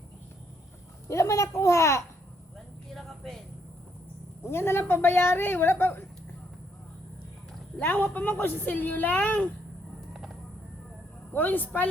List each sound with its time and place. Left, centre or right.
1.0 s a child's voice: left
2.9 s a sound: centre
4.4 s speech: left
7.8 s a woman's voice: left
11.3 s a woman's voice: left